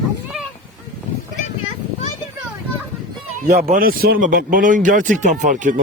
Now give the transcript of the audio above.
Bir dakika ya, Spider-Man oynuyor. Ya bana sorma bak, bana oyun gerçekten fark etmez.